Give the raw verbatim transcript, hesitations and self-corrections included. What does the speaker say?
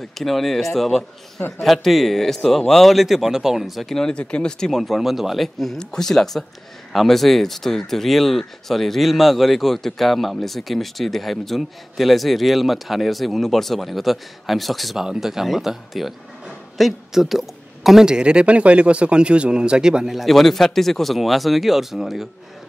किनभने यस्तो अब फ्याट्टी यस्तो हो, उहाँहरूले त्यो भन्न पाउनुहुन्छ, किनभने त्यो केमिस्ट्री मन पराउनु भयो नि त उहाँले, खुसी लाग्छ। हामीले चाहिँ जस्तो त्यो रियल सरी रिलमा गरेको त्यो काम हामीले चाहिँ केमिस्ट्री देखायौँ जुन, त्यसलाई चाहिँ रियलमा ठानेर चाहिँ हुनुपर्छ भनेको त हामी सक्सेस भयो नि त काममा त, त्यही हो। त्यही त्यो कमेन्ट हेरेर पनि कहिले कस्तो कन्फ्युज हुनुहुन्छ कि भन्ने लाग्छ। ए भनेको फ्याट्टी चाहिँ कोसँग, उहाँसँग कि अरूसँग भनेको?